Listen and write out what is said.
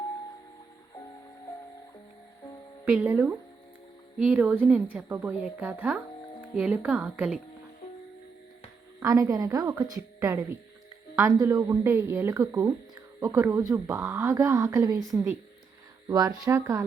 పిల్లలు, ఈరోజు నేను చెప్పబోయే కథ ఎలుక ఆకలి. అనగనగా ఒక చిట్టడవి. అందులో ఉండే ఎలుకకు ఒకరోజు బాగా ఆకలి వేసింది. వర్షాకాలం.